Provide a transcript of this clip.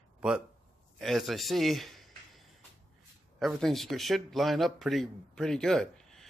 But as I see, everything should line up pretty good.